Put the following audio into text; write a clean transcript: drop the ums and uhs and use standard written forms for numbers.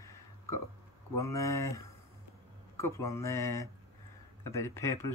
Got one there, a couple on there, a bit of paper.